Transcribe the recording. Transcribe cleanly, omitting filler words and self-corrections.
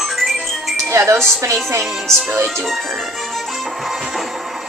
Yeah, those spinny things really do hurt.